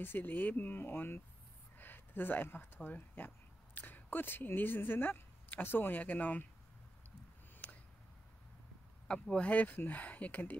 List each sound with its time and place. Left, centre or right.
0.0 s speech: left
7.6 s a sound: centre
9.0 s speech: centre